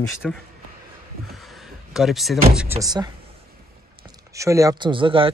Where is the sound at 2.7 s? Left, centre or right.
Centre.